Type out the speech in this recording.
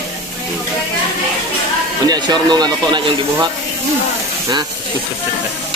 Unya sure mo nga luto na yung gibuhat. Ha?